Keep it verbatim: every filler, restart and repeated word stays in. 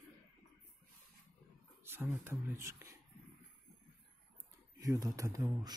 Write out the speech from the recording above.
Same tabliczki. Judo Tadeusz.